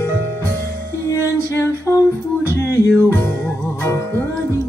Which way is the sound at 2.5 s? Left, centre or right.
Left.